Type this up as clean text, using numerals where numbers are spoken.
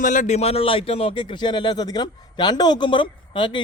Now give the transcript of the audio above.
നല്ല ഡിമാൻഡുള്ള ഐറ്റം നോക്കി കൃഷി ചെയ്യാൻ എല്ലാവരും ശ്രദ്ധിക്കണം. രണ്ട് കുക്കുമ്പറും നമുക്ക്.